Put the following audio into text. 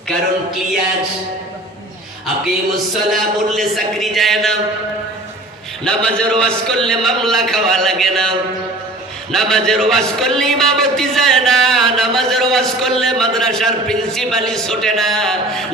কারণ ক্লিয়ার, আকিমুস সালাহ বললে চাকরি যায় না, নামাজের ওয়াজ করলে মামলা খাওয়া লাগে না, নামাজের ওয়াজ করলে ইমামতি যায় না, নামাজের ওয়াজ করলে মাদ্রাসার প্রিন্সিপালই ছোটে না।